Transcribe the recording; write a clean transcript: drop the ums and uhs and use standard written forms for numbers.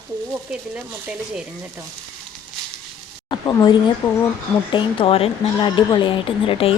പൂവൊക്കെ ഇതിൽ മുട്ടയിൽ ചേരും കേട്ടോ. അപ്പോൾ മുരിങ്ങപ്പൂവും മുട്ടയും തോരൻ നല്ല അടിപൊളിയായിട്ട് നല്ല.